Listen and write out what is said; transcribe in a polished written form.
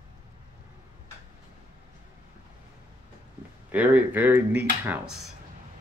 Very, very neat house.